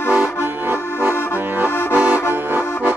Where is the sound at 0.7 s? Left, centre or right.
Right.